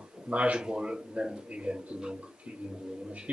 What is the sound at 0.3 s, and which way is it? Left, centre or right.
Speech, right.